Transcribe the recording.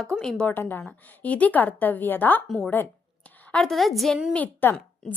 Important ആണ്. ഇതി കർത്തവ്യത മൂടൻ. അടുത്തത് ജന്മിത്തം.